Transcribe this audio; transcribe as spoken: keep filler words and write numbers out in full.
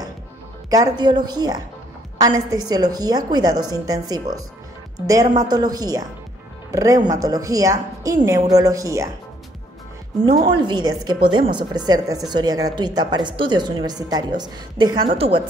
Cardiología, anestesiología, cuidados intensivos, dermatología, reumatología y neurología. No olvides que podemos ofrecerte asesoría gratuita para estudios universitarios, dejando tu WhatsApp.